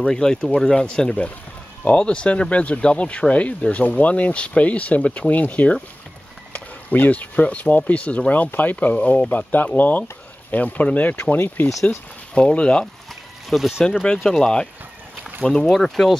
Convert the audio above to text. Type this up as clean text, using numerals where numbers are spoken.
Regulate the water down the cinderbed. All the cinder beds are double tray. There's a 1-inch space in between here. We use small pieces of round pipe, about that long, and put them there, 20 pieces, hold it up. So the cinder beds are live. When the water fills